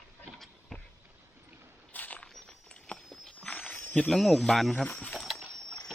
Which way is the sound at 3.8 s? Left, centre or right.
Left.